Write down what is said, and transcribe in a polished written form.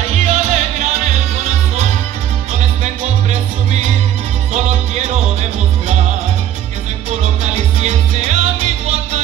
Y alegrar el corazón, no les vengo a presumir, solo quiero demostrar que soy puro jalisciense, amigo.